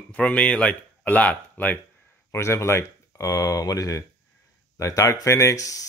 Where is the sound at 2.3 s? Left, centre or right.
Left.